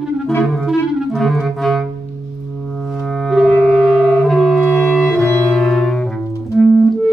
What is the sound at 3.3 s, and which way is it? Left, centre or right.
Clarinet, centre.